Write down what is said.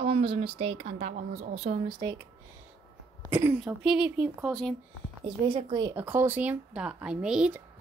That one was a mistake, and that one was also a mistake. So PvP Colosseum is basically a Colosseum that I made.